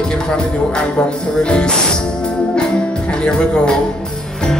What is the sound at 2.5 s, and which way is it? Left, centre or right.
Music, centre.